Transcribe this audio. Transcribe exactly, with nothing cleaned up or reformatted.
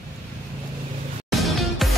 (no speech)